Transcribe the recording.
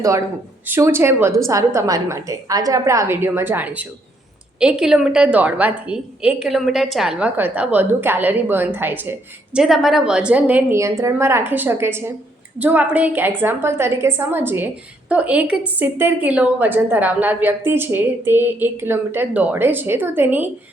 દોડવું શું છે વધુ સારું તમારી માટે? આજે આપણે આ વિડીયોમાં જાણીશું. 1 કિલોમીટર દોડવાથી 1 કિલોમીટર ચાલવા કરતાં વધુ કેલરી બર્ન થાય છે, જે તમારા વજનને નિયંત્રણમાં રાખી શકે છે. જો આપણે એક એક્ઝામ્પલ તરીકે સમજીએ તો એક 70 કિલો વજન ધરાવનાર વ્યક્તિ છે, તે 1 કિલોમીટર દોડે છે તો તેની